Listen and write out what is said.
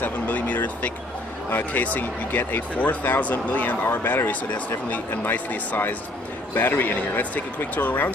Millimeter thick casing. You get a 4,000 milliamp hour battery, so that's definitely a nicely sized battery in here. Let's take a quick tour around.